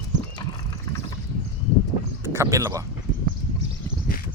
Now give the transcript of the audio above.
ขับเป็นหรอบ่?